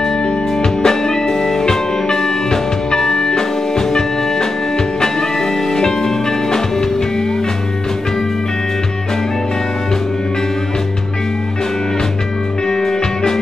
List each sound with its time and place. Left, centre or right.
0.8 s music: centre
5.7 s music: centre
12.6 s music: left